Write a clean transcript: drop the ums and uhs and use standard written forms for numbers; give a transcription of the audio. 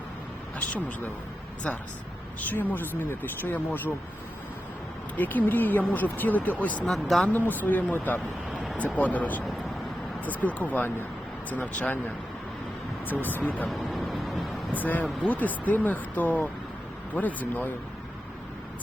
А що можливо зараз? Що я можу змінити? Які мрії я можу втілити ось на даному своєму етапі? Це подорожі, це спілкування, це навчання, це освіта, це бути з тими, хто поряд зі мною.